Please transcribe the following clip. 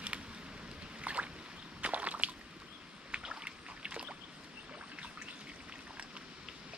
(no speech)